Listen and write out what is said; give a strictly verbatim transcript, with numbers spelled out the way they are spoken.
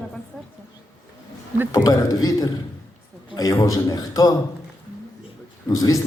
Попереду вітер, а його жене хто? Ну, звісно.